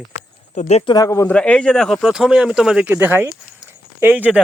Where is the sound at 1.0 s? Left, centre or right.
Left.